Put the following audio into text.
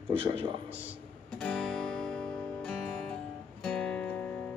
よろしくお願いします。